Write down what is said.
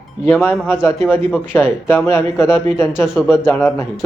MIM हा जातीवादी पक्ष आहे, त्यामुळे आम्ही कदापि त्यांच्यासोबत जाणार नाही.